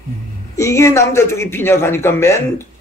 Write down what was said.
이게 남자 쪽이 빈약하니까 맨.